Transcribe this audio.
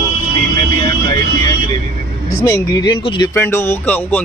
Steam में भी है, फ्राइड भी है, ग्रेवी में भी है। जिसमें इंग्रेडिएंट कुछ डिफरेंट हो वो कौन?